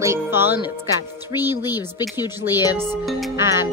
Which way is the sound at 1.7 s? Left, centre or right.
Centre.